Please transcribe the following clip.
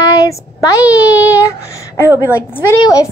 Guys, bye! I hope you liked this video. If